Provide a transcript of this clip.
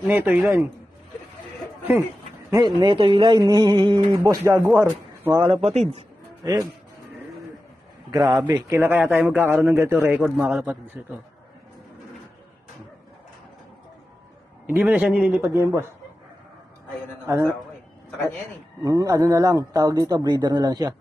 Netoy line. Netoy line ni Boss Jaguar, mga kalapatids. Ayan. Grabe. Kailan kaya tayo magkakaroon ng ganito record, mga kalapatids, ito? Hindi mo na siya nililipad ngayon, boss. Ayaw na ng asawa ko eh. Sa kanya yan eh. Ano na lang, tawag dito, breeder na lang siya.